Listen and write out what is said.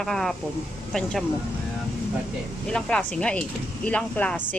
Kahapon. Tansya mo. Maraming pati. Ilang klase nga eh. Ilang klase.